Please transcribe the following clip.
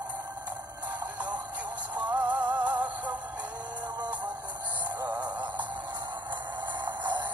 Легким взмахом белого перста.